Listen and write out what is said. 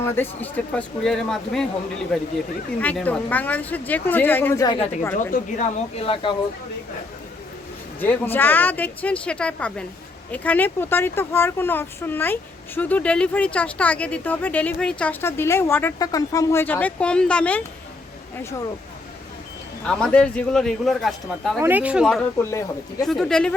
Bangladesh stayed fast কুরিয়ারের মাধ্যমে home delivery দিয়ে থাকি 3 দিনের মাধ্যমে। বাংলাদেশের যে কোনো যে কোনো জায়গা থেকে, যত গ্রাম হোক, এলাকা হোক, যে কোনো যা দেখছেন সেটাই পাবেন। এখানে প্রতারিত হওয়ার কোনো অপশন নাই। শুধু ডেলিভারি চার্জটা আগে দিতে হবে। ডেলিভারি চার্জটা দিলে অর্ডারটা কনফার্ম হয়ে যাবে। কম দামে সৌরভ। আমাদের যেগুলো রেগুলার কাস্টমার তারা কিন্তু অনেক সুন্দর। অর্ডার করলেই হবে, ঠিক আছে? শুধু ডেলিভারি।